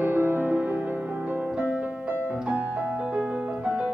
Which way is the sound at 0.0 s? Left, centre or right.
Right.